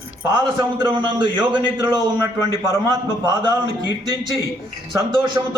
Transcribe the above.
పాల సముద్రమునందు యోగ నిద్రలో ఉన్నటువంటి పరమాత్మ పాదాలను కీర్తించి సంతోషంతో.